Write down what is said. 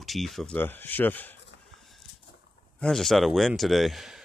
Motif of the ship. I just had a wind today.